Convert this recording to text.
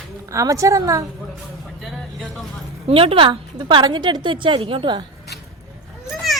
Amateur എന്നാ ഇങ്ങോട്ട് വാ, ഇത് പറഞ്ഞിട്ട് എടുത്ത് വെച്ചാൽ മതി. ഇങ്ങോട്ട് വാ.